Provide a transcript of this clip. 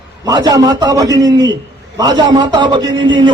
माझ्या माता भगिनींनी.